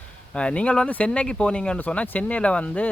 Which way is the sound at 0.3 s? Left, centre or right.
Left.